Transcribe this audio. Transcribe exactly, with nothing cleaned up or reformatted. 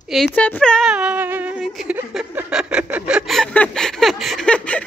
It's a prank.